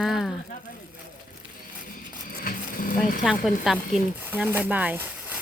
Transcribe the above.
ไว้ช่างเพิ่นตำกินยามบ่ายๆ